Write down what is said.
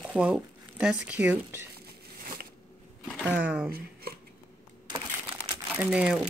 Quote. That's cute. And then